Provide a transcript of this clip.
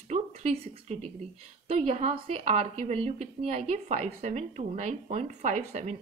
To 360 degree. तो यहाँ से आर की वैल्यू कितनी आएगी? 5729.57।